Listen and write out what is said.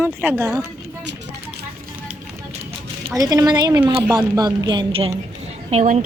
Talaga. O, dito naman ay may mga bag-bag yan dyan. May 1